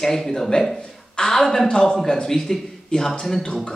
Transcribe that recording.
Gleich wieder weg. Aber beim Tauchen ganz wichtig, ihr habt einen Druck.